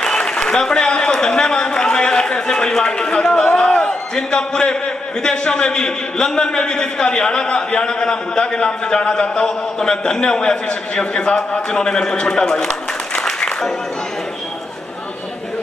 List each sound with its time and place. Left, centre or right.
0.0 s a man's voice: centre
13.2 s applause: centre